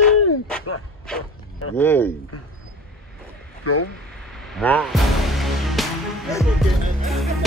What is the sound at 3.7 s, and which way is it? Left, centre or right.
Speech, left.